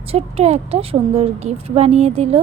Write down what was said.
ছোট্ট একটা সুন্দর গিফট বানিয়ে দিল।